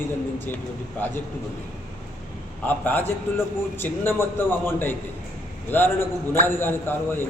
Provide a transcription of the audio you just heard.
అందించేటువంటి ప్రాజెక్టులు ఉన్నాయి. ఆ ప్రాజెక్టులకు చిన్న మొత్తం అమౌంట్ అయితే, ఉదాహరణకు బునాది కాని కాలువ.